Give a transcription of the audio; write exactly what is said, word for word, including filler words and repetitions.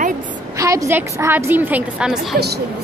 Halb sechs, halb sieben fängt es an. Das heißt.